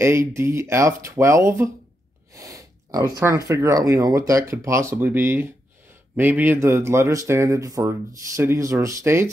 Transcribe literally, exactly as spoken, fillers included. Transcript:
A D F twelve. I was trying to figure out, you know, what that could possibly be. Maybe the letter standard for cities or states.